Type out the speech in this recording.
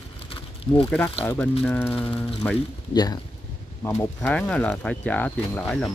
Mua cái đất ở bên Mỹ. Dạ. Mà một tháng là phải trả tiền lãi là.